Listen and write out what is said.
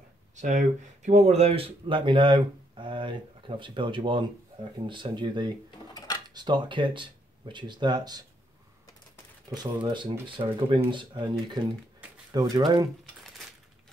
So if you want one of those, let me know. I can obviously build you one. I can send you the starter kit, which is that, plus all the necessary gubbins, and you can build your own.